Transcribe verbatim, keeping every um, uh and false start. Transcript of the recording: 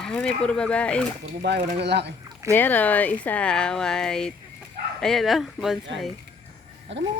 Ah, may puro babae. Puro babae, walang lalaki. Meron, isa, white. Ayan oh, bonsai. Ano mo?